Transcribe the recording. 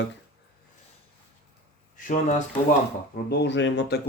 Що у нас по лампах? Продовжуємо таку.